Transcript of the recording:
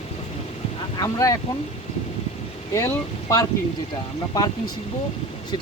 আমরা এখন এল পার্কিং, যেটা আমরা পার্কিং শিখবো। সেটা।